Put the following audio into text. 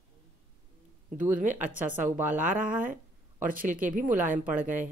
दूध में अच्छा सा उबाल आ रहा है और छिलके भी मुलायम पड़ गए हैं।